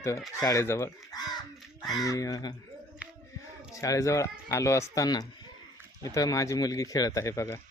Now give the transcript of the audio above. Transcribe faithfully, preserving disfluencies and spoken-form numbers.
तर शाळेजवळ आणि अ, शाळेजवळ आलो असताना इथं माझी मुलगी खेळत आहे बघा.